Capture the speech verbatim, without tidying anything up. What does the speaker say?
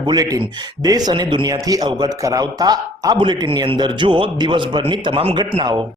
Bulletin. દેશ અને દુનિયાથી અવગત કરાવતા આ બુલેટિનની અંદર જુઓ દિવસભરની તમામ ઘટનાઓ.